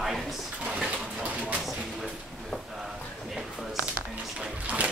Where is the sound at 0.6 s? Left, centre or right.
Centre.